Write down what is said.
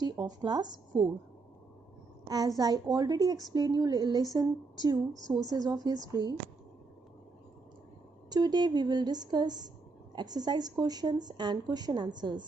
Of class 4. As I already explained you lesson 2, Sources of History, today we will discuss exercise questions and question answers.